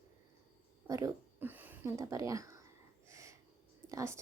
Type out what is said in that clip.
ഒരു എന്താ പറയുക, ലാസ്റ്റ്.